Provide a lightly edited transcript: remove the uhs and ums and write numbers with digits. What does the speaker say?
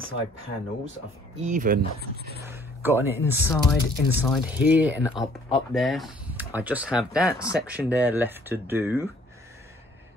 Side panels, I've even gotten it inside here and up there. I just have that section there left to do.